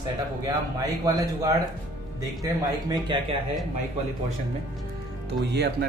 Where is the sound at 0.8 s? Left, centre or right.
Centre.